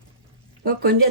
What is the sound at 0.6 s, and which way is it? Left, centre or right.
Speech, right.